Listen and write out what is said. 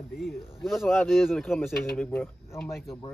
Give us some ideas in the comment section, big bro. I'll make a bro.